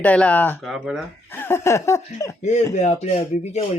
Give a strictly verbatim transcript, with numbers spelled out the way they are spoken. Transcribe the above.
भेटायला. का बरं? हे बे- आपल्या बीबीच्या.